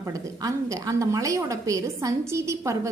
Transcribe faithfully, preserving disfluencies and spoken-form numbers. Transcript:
அங்க அந்த மலையோட பேரு சஞ்சீதி பர்வ.